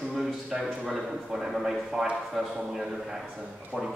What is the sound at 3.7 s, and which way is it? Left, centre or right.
Speech, right.